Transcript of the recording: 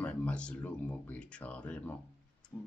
مظلوم و بیچاره ما.